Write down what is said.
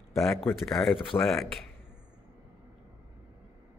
Back with the guy with the flag.